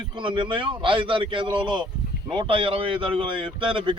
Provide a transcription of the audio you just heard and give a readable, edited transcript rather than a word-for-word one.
తీసుకున్న నిర్ణయం రాజధాని కేంద్రంలో 125 అడుగుల ఎత్తైన.